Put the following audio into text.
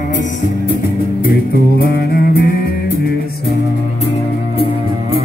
De toda la belleza.